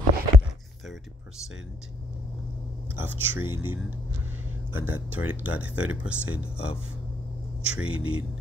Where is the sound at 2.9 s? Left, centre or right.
Right.